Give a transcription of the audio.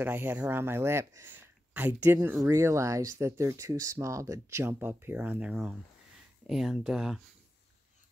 That I had her on my lap. I didn't realize that they're too small to jump up here on their own. And